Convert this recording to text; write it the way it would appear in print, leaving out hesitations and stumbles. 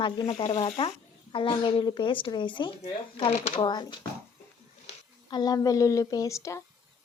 మగ్గిన తర్వాత అల్లం వెల్లుల్లి పేస్ట్ వేసి కలుపుకోవాలి. అల్లం వెల్లుల్లి పేస్ట్.